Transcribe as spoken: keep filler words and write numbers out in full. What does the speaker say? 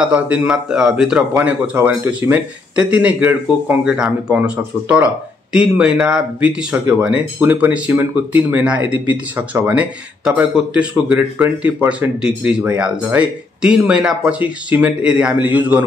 दस दिनमा भित्र बनेको छ भने त्यो सिमेन्ट त्यति नै ग्रेडको कङ्क्रिट हामी पाउन सक्छौँ। तर तीन महिना बितिसक्यो भने, कुनै पनि सिमेन्टको तीन महिना यदि बितिसक्छ भने तपाईँको त्यसको grade twenty percent decrease भइहाल्छ है। तीन महिनापछि सिमेन्ट यदि हामीले युज गर्नु।